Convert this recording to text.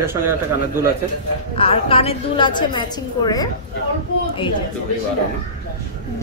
এর সঙ্গে একটা কানের দুল আছে। আর কানের দুল আছে ম্যাচিং করে। এই যে। 2 ভরি 12 আনা।